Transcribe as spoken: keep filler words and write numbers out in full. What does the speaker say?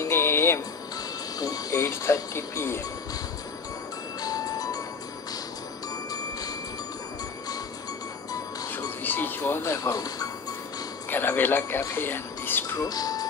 A M to eight thirty P M. So this is all about Caravela Cafe and Bistro.